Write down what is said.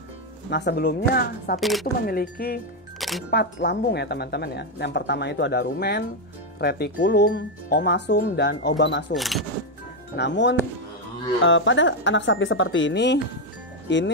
Nah, sebelumnya sapi itu memiliki 4 lambung ya teman-teman ya. Yang pertama itu ada rumen, retikulum, omasum, dan obamasum. Namun pada anak sapi seperti ini